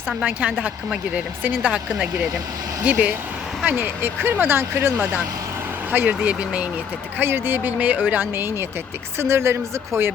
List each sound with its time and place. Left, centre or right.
0.3 s speech: right
1.7 s speech: centre; by 5.2 s right
5.9 s speech: right
7.2 s a woman's voice: right